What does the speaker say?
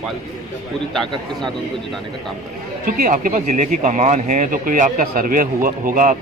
भोपाल की पूरी ताकत के साथ उनको जिताने का काम करेंगे। क्योंकि आपके पास जिले की कमान है तो कोई आपका सर्वे हुआ होगा?